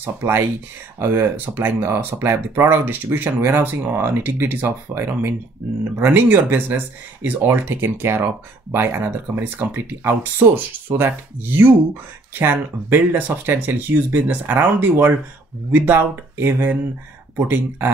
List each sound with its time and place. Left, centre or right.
0.0 s speech: right